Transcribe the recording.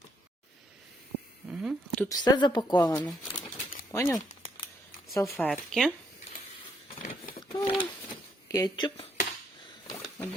Угу. Тут все запаковано. Поняв? Салфетки. О, кетчуп.